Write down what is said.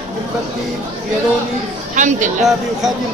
كلفتي يروني. الحمد لله. بابي وخالتي.